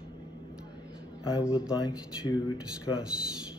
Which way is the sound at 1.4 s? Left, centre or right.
Centre.